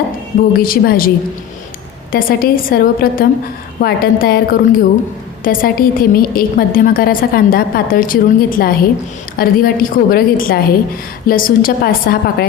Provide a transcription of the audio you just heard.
भोगीची भाजी. त्यासाठी सर्वप्रथम वाटण तयार करून घेऊ. त्यासाठी इथे मी एक मध्यम आकाराचा कांदा पातळ चिरून घेतला आहे, अर्धी वाटी खोबरं घेतलं आहे, लसूणच्या 5-6 पाकळ्या.